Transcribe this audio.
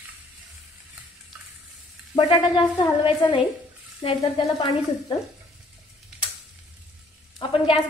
बटाटा जास्त हलवायचा नाही, नाहीतर त्याला पाणी सुटतं. आपण गॅस